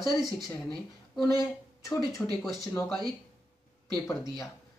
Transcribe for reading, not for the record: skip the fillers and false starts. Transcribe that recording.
आचार्य शिक्षक ने उन्हें छोटे छोटे क्वेश्चनों का एक पेपर दिया।